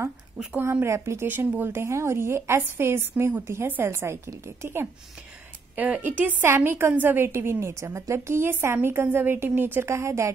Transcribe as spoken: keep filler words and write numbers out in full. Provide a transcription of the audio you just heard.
उसको हम रेप्लिकेशन बोलते हैं और ये एस फेज में होती है सेल साइकिल के, ठीक है। It is semi conservative in nature, मतलब कि ये semi conservative nature का है। दैट.